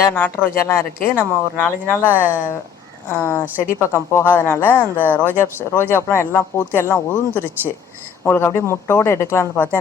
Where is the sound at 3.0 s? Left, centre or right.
Left.